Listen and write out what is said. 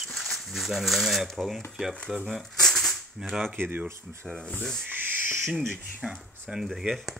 Düzenleme yapalım. Fiyatlarını merak ediyorsunuz herhalde. Şincik. Sen de gel.